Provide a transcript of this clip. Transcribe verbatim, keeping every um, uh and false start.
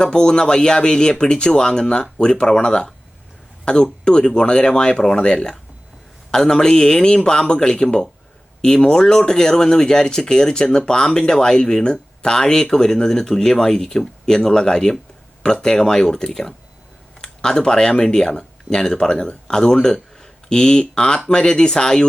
പോകുന്ന വയ്യാവേലിയെ പിടിച്ചു വാങ്ങുന്ന ഒരു പ്രവണത അതൊട്ടും ഒരു ഗുണകരമായ പ്രവണതയല്ല. അത് നമ്മൾ ഈ ഏണിയും പാമ്പും കളിക്കുമ്പോൾ ഈ മുകളിലോട്ട് കയറുമെന്ന് വിചാരിച്ച് കയറി ചെന്ന് പാമ്പിന്റെ വായിൽ വീണ് താഴേക്ക് വരുന്നതിന് തുല്യമായിരിക്കും എന്നുള്ള കാര്യം പ്രത്യേകമായി ഓർത്തിരിക്കണം. അത് പറയാൻ വേണ്ടിയാണ് ഞാനിത് പറഞ്ഞത്. അതുകൊണ്ട് ഈ ആത്മരതി സായു.